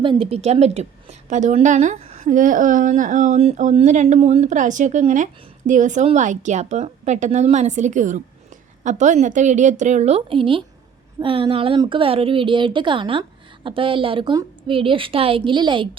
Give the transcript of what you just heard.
ബന്ധിപ്പിക്കാൻ പറ്റും. അപ്പം അതുകൊണ്ടാണ് ഇത് 1, 2, 3 പ്രാവശ്യമൊക്കെ ഇങ്ങനെ ദിവസവും വായിക്കുക. അപ്പോൾ പെട്ടെന്നത് മനസ്സിൽ കയറും. അപ്പോൾ ഇന്നത്തെ വീഡിയോ ഇത്രയേ ഉള്ളൂ. ഇനി നാളെ നമുക്ക് വേറൊരു വീഡിയോ ആയിട്ട് കാണാം. അപ്പോൾ എല്ലാവർക്കും വീഡിയോ ഇഷ്ടമായെങ്കിൽ ലൈക്ക്.